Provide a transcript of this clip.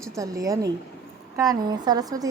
తల్లి అని. కానీ సరస్వతి.